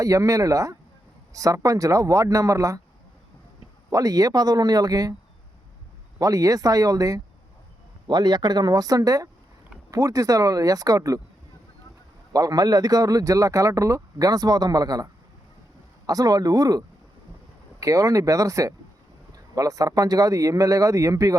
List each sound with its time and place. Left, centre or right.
0.0 s speech: right
3.9 s speech: right
6.1 s speech: right
8.0 s speech: right
12.3 s speech: right